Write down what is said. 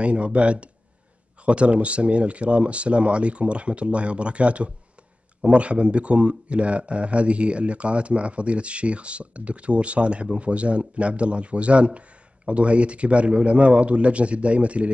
وبعد، أخوتنا المستمعين الكرام، السلام عليكم ورحمة الله وبركاته، ومرحبا بكم إلى هذه اللقاءات مع فضيلة الشيخ الدكتور صالح بن فوزان بن عبد الله الفوزان، عضو هيئة كبار العلماء وعضو اللجنة الدائمة.